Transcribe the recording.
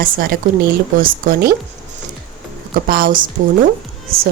వరకు నీళ్లు పోసుకొని ఒక పావు స్పూను.